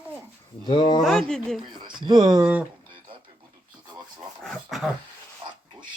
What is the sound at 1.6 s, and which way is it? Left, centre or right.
Speech, right.